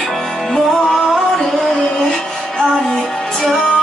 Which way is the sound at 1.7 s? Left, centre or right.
Centre.